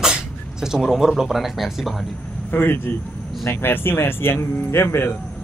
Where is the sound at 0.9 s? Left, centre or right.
Centre.